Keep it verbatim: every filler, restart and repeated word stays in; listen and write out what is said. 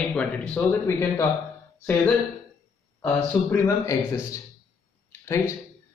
Quantity, so that we can say that uh, supremum exists, right?